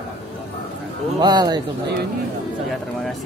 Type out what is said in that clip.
Waalaikumsalam. Ya, terima kasih.